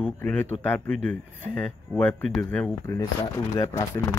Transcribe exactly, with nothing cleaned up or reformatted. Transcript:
Vous prenez total plus de vingt, ouais, plus de vingt, vous prenez ça et vous allez placer maintenant.